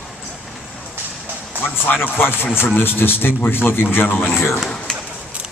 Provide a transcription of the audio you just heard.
One final question from this distinguished-looking gentleman here.